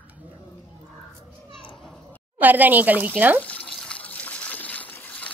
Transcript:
மருதாணியை கழுவிக்கலாம்.